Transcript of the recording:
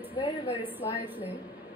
Very, very slightly.